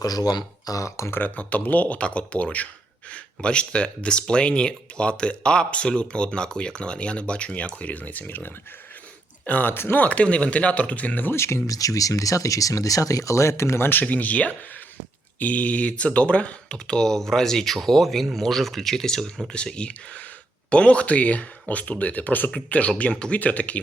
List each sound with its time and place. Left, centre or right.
0.8 s speech: left
1.4 s speech: left
9.7 s speech: left
10.0 s speech: left
11.3 s speech: left
12.1 s speech: left
14.0 s speech: left
22.5 s speech: left